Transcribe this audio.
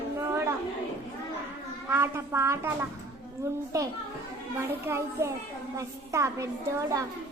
చిన్నోడ ఆట పాటల ఉంటే బడికైతే వస్తా పెద్దోడ.